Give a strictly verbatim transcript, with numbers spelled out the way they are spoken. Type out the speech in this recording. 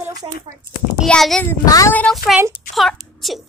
Little Friend Part two. Yeah, this is My Little Friend Part two.